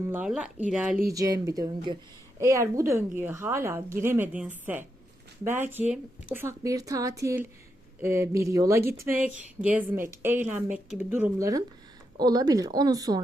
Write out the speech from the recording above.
Adımlarla ilerleyeceğim bir döngü. Eğer bu döngüye hala giremedinse belki ufak bir tatil, bir yola gitmek, gezmek, eğlenmek gibi durumların olabilir. Onun sonra.